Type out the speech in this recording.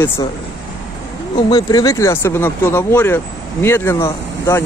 Ну, мы привыкли, особенно кто на море, медленно, да,